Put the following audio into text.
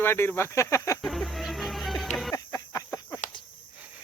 மாட்டிருப்பாங்க.